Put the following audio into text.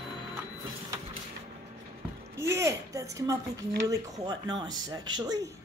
Yeah, that's come up looking really quite nice actually.